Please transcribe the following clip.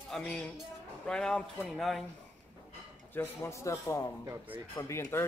I mean, right now I'm 29, just one step from being 30.